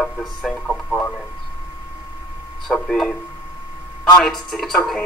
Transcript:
The same component. It's a bit. No, it's okay.